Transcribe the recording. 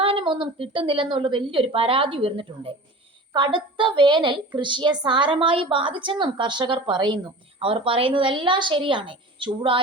വരുമാനമൊന്നും കിട്ടുന്നില്ലെന്നുള്ള വലിയൊരു പരാതി ഉയർന്നിട്ടുണ്ട്. കടുത്ത വേനൽ കൃഷിയെ സാരമായി ബാധിച്ചെന്നും കർഷകർ പറയുന്നു. അവർ പറയുന്നതെല്ലാം ശരിയാണ്. ചൂടായ.